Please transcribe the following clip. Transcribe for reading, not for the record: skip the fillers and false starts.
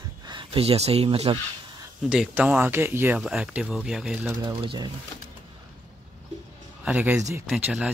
फिर जैसे ही मतलब देखता हूँ आके, ये अब एक्टिव हो गया गाइस, लग रहा है उड़ जाएगा। अरे गाइस देखते हैं चला।